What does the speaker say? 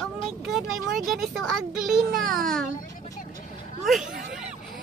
Oh my God, my Morgan is so ugly na.